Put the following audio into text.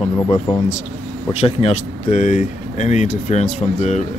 From the mobile phones. We're checking out any interference from the